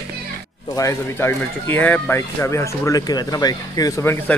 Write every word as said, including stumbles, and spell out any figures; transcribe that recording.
तो गाइस अभी चाबी मिल चुकी है, बाइक की चाबी हर्षुपुर लिख के गए थे ना बाइक, क्योंकि सुबह की।